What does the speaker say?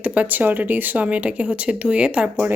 পাচ্ছি already. So আমি এটাকে হচ্ছে ধুয়ে তারপরে।